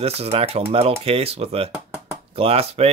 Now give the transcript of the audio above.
This is an actual metal case with a glass face.